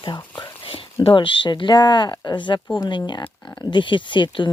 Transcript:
Так, далі для заповнення дефіциту.